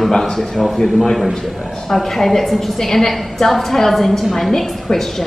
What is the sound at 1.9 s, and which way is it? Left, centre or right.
A woman's voice, centre.